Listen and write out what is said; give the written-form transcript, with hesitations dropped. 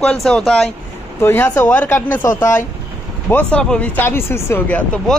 Coil से होता है, तो यहाँ से वायर काटने से होता है, बहुत सारा प्रॉब्लम, चाबी स्विच से हो गया। तो बहुत।